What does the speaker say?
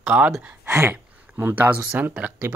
नक़्क़ाद हैं। मुमताज़ हुसैन तरक्की।